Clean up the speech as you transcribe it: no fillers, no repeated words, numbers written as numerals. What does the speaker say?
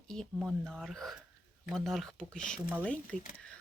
І монарх. Монарх поки що маленький.